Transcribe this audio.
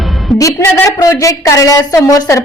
Deepnagar project कार्यालयासमोर.